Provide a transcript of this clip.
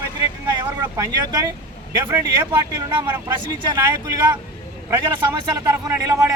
వ్యతిరేకంగా ఎవరు కూడా పనిచేయొద్దని, డెఫినెట్ ఏ పార్టీలున్నా మనం ప్రశ్నించే నాయకులుగా ప్రజల సమస్యల తరఫున నిలబడే.